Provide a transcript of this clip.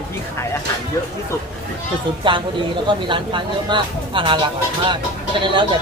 ที่ขายอาหารเยอะที่สุด จุดศูนย์กลางพอดีแล้วก็มีร้านค้าเยอะมาก อาหารหลากหลายมากเพราะฉะนั้นแล้วอย่า